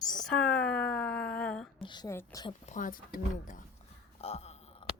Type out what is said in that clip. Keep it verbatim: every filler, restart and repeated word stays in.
사 당신을 체포하겠습니다. 아.